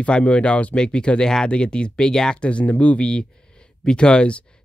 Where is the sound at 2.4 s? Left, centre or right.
Left.